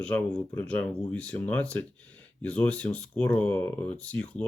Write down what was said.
Державу випереджаємо в У-18, і зовсім скоро ці хлопці.